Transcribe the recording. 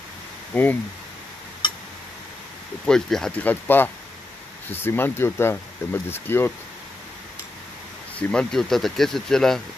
אום. ופה יש לי חתיכת פח שסימנתי אותה עם הדיסקיות, סימנתי אותה את הקשת שלה.